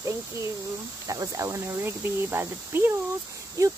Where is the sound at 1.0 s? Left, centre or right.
Right.